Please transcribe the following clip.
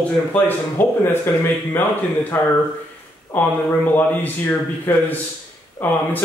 It in place. I'm hoping that's going to make mounting the tire on the rim a lot easier because instead